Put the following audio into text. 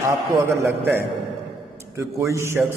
आपको अगर लगता है कि कोई शख्स।